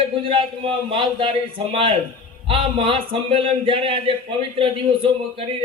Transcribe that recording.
ગુજરાતમાં માલધારી સમાજ આ મહાસંમેલન જ્યારે આજે પવિત્ર દિવસોમાં કરી.